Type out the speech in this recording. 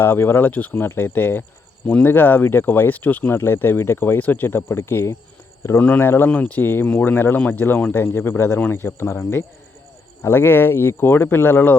వివరాలు చూసుకున్నట్లయితే ముందుగా వీటి యొక్క వయసు చూసుకున్నట్లయితే వీటి యొక్క వయసు వచ్చేటప్పటికి 2 నెలల నుంచి 3 నెలల మధ్యలో ఉంటాయని చెప్పి బ్రదర్ మనకి చెప్తున్నారండి. అలాగే ఈ కోడి పిల్లలలో.